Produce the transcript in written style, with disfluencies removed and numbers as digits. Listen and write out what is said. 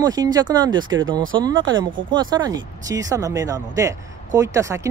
も貧弱なんですけれども、その中でもここはさらに小さな芽なので、こういった先